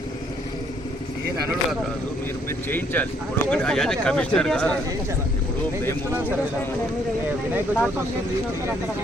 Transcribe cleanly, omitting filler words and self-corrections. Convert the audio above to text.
నేను అనుడు కాదు, మీరు చేయించాలి. ఇప్పుడు ఒకటి యాజ్ కమిషనర్గా ఇప్పుడు మేము వినాయక చవితి వస్తుంది, చేయండి.